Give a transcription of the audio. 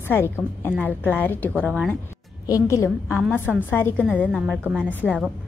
സംസാരിക്കും, എന്നാൽ ക്ലാരിറ്റി കുറവാണ്. എങ്കിലും അമ്മ സംസാരിക്കുന്നത് നമ്മൾക്ക് മനസ്സിലാകും.